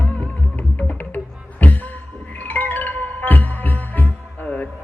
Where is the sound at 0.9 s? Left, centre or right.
Left.